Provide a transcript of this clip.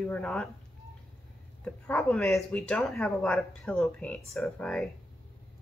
Or not. The problem is we don't have a lot of pillow paint, so if I